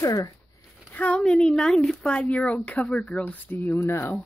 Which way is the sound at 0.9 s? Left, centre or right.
Centre.